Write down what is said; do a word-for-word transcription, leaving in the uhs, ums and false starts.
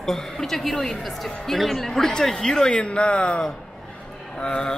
பிடிச்ச heroine first. ஹீரோயின்ல பிடிச்ச ஹீரோயின்னா.